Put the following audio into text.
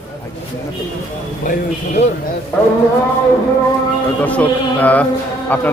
দর্শক, আপনারা।